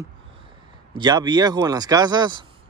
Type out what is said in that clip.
Ya viejo en las casas.